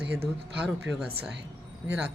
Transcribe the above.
हे दूध फार उपयोगाचं आहे. म्हणजे.